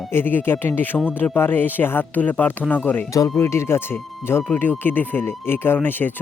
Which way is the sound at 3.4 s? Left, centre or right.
Left.